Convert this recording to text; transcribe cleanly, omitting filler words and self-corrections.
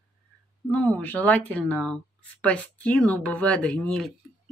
Ну, желательно спасти, но бывает гниль.